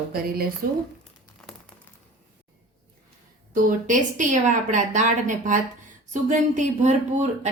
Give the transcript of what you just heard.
કરી લેશું. તો ટેસ્ટી એવા આપણા દાળ અને ભાત સુગંધથી ભરપૂર.